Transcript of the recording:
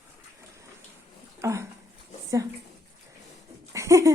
О, все.